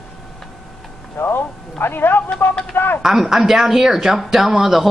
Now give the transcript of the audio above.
No. I need help, Limbo, I'm about to die. I'm down here. Jump down one of the holes.